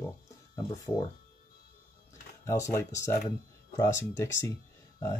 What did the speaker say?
Number 4. I also like the 7, Crossing Dixie.